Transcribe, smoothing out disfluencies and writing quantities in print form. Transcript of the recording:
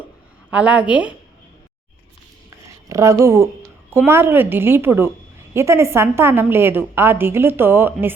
అలాగే రఘువు కుమారులు దిలీపుడు. ఇతని సంతానం లేదు. ఆ దిగులుతో.